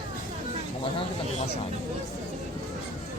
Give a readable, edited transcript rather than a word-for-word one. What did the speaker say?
뭔가 생각했던 그 맛이 아니야.